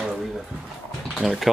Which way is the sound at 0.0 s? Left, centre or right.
Centre.